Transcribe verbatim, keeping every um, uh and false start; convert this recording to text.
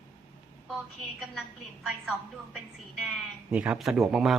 โอเคกำลังเปลี่ยนไฟสองดวงเป็นสีแดง นี่ครับ สะดวกมากๆ